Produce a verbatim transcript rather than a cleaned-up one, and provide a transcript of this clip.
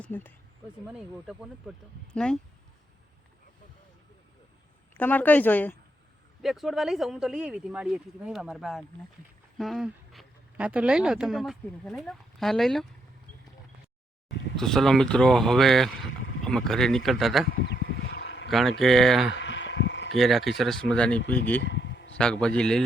નથી. પછી મને એવો ટપો નથી પડતો. નહીં, તમારે કઈ જોઈએ? બે છોડવા લઈ જાઉં, હું તો લઈ આવી હતી માળીએથી, ભાઈ મારા બહાર નથી. હમ હા, તો લઈ લો તમે. મસ્તી છે, લઈ લો. હા, લઈ લો. તો ચલો મિત્રો, હવે અમે ઘરે નીકળતા હતા, કારણ કે કેર આખી સરસ મજાની પી ગઈ, શાકભાજી લઈ.